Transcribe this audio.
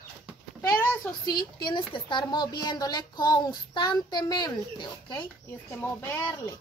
Pero eso sí, tienes que estar moviéndole constantemente, ¿ok? Tienes que moverle.